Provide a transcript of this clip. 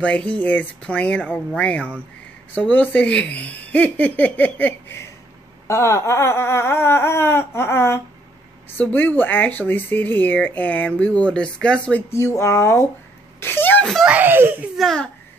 But he is playing around. So we'll sit here. So we will actually sit here and we will discuss with you all. Can you please?